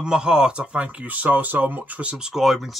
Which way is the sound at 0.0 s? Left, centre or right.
Centre.